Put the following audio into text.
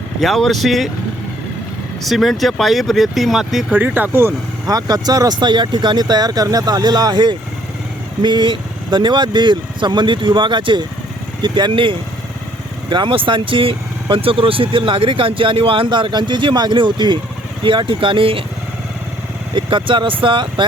यावर्षी सिमेंटचे पाईप, रेती, माती, खडी टाकून हा कच्चा रस्ता या ठिकाणी तयार करण्यात आलेला आहे. मी धन्यवाद देईल संबंधित विभागाचे की त्यांनी ग्रामस्थांची, पंचक्रोशीतील नागरिकांची आणि वाहनधारकांची जी मागणी होती ती या ठिकाणी एक कच्चा रस्ता तयार.